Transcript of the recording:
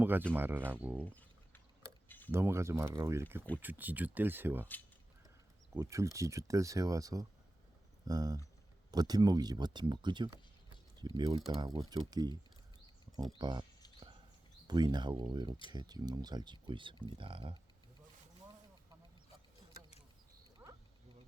넘어가지 말으라고, 넘어가지 말으라고 이렇게 고추 지주대를 세워. 고추를 지주대를 세워서 버팀목이지, 버팀목, 그죠? 지금 매월당하고 조끼 오빠 부인하고 이렇게 지금 농사를 짓고 있습니다.